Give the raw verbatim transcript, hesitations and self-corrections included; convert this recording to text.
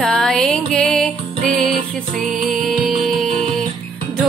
आएंगे देश से।